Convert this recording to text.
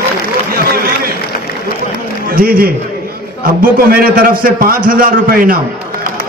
जी जी, अब्बू को मेरे तरफ से 5000 रुपए इनाम।